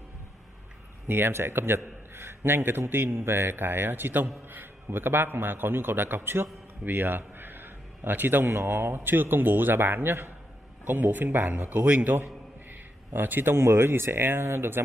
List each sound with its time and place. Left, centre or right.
1.0 s a man's voice: right